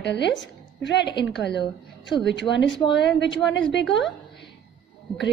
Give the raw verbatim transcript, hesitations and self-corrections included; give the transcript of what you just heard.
Is red in color. So which one is smaller and which one is bigger?